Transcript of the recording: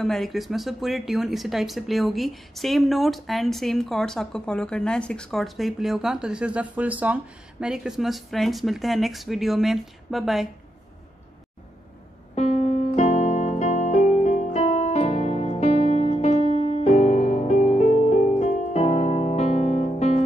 Merry Christmas. तो पूरी tune इसी टाइप से प्ले होगी, same notes and same chords आपको फॉलो करना है, 6 कॉर्ड्स पे ही प्ले होगा। तो this is the full song. Merry Christmas friends, मिलते हैं नेक्स्ट वीडियो में, बाय बाय।